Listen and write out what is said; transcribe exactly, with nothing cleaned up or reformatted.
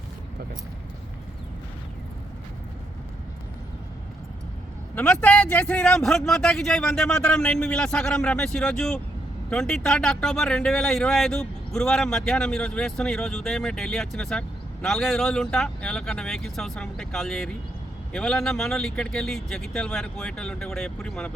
Okay. నమస్తే, జై శ్రీరామ్, భరత్ మాతాకి జై, వందే మాతరం. నేను మీ విలాసాగరం రమేష్. ఈరోజు twenty third October రెండు వేల ఇరవై ఐదు గురువారం మధ్యాహ్నం ఈరోజు వేస్తున్న. ఈరోజు ఉదయమే ఢిల్లీ వచ్చిన సార్. నాలుగైదు రోజులు ఉంటా. ఎవరికన్నా వెహికల్స్ అవసరం ఉంటే కాల్ చేయరి. ఎవరన్నా మనోళ్ళు ఇక్కడికి వెళ్ళి జగిత్యాల వరకు పోయేటోళ్ళు ఉంటే కూడా ఎప్పుడు మన.